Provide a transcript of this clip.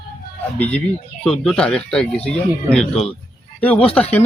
আর BJP 14টা, আর একটা গেছে গিয়া নির্দল। এই অবস্থা কেন?